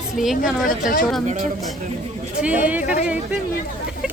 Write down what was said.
అసలు ఏం కనబడట్లేదు చూడండి, చీకటిగా అయిపోయింది.